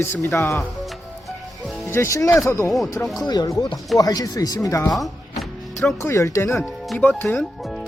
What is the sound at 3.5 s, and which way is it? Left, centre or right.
Speech, left.